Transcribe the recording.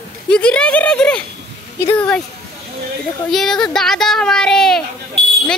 ये गिर रहा है, गिर रहा है, गिर रहा है। ये देखो भाई, ये देखो, ये देखो दादा हमारे।